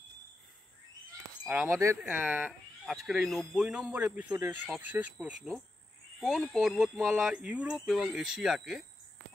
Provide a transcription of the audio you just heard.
আর আমাদের আজকের এই 90 নম্বর এপিসোডের সবশেষ প্রশ্ন, কোন পর্বতমালা ইউরোপ এবং এশিয়াকে